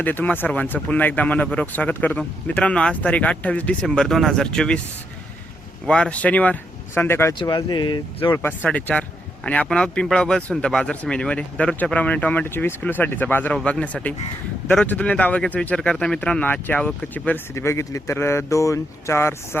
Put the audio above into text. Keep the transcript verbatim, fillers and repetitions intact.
तुम्हा सर्वांचं पुन्हा एकदा मनपूर्वक स्वागत करतो. मित्रांनो, आज तारीख अठ्ठावीस डिसेंबर दोन हजार चोवीस, वार शनिवार, संध्याकाळचे वाजले जवळपास साडेचार आणि आपण आहोत पिंपळगाव बसवंत बाजार समितीमध्ये. दररोजच्या प्रमाणे टोमॅटोची वीस किलोसाठीचा बाजारभाव बघण्यासाठी. दररोजच्या तुलनेत आवकेचा विचार करता मित्रांनो, आजची आवकेची परिस्थिती बघितली तर दोन चार सहा.